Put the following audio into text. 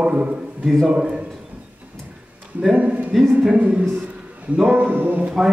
To resolve it. Then this thing is not go find.